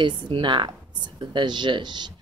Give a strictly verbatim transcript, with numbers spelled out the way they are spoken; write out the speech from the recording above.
It's not the zhuzh.